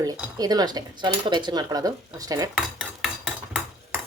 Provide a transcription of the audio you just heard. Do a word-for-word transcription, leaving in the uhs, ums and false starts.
ಇದನ್ನು ಅಷ್ಟೇ ಸ್ವಲ್ಪ ಬೆಚ್ಚಗೆ ಮಾಡ್ಕೊಳ್ಳೋದು ಅಷ್ಟೇ.